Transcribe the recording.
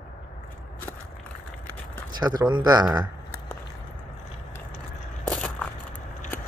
차 들어온다.